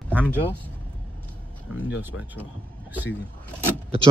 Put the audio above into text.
همینجاست؟ همینجاست بچه‌ها، رسیدیم.